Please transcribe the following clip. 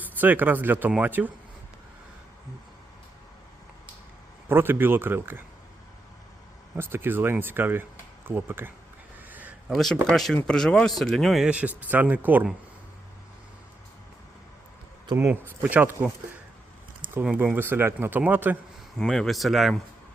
Це якраз для томатів проти білокрилки. Ось такі зелені цікаві клопики. Але щоб краще він приживався, для нього є ще спеціальний корм. Тому спочатку, коли ми будемо виселяти на томати, ми виселяємо.